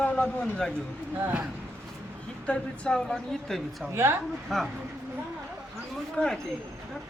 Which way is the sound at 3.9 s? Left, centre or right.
Right.